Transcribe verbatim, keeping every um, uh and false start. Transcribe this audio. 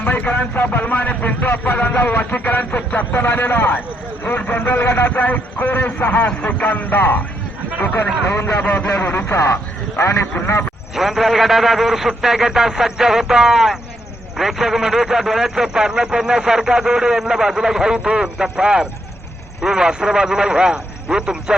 मुंबईकरांचा बलमा आणि पिंटू अप्पा गांजा वाकीकरांचं कॅप्टन आलेला आहे. जोड जनरल गटाचा एक कोरे सहा सेकंदा. टोकन घेऊन जा आपल्या जोडीचा आणि पुन्हा जनरल गटाचा जोड सुटण्याकरिता सज्ज होतोय. प्रेक्षक मंडळीच्या डोळ्याचं पारणं पडण्यासारखा जोड. यांना बाजूला घ्या इथून गफ्फार. हे वास्त्र बाजूला घ्या, हे तुमच्या.